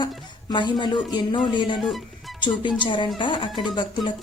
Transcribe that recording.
మహిమలు, ఎన్నో లీలలు చూపించారంట అక్కడి భక్తులకు.